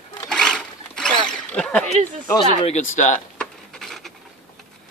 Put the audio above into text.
It is a That wasn't a very good start.